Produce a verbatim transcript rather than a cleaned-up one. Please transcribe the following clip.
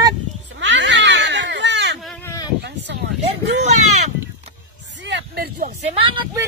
Semangat berjuang. Berjuang. Siap berjuang. Semangat.